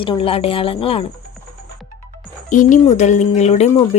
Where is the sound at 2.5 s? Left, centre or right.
Left.